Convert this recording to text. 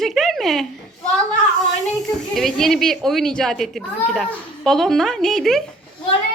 Mi? Vallahi oynayı çok iyi. Evet, yeni bir oyun icat etti bizimkiler. Balonla neydi?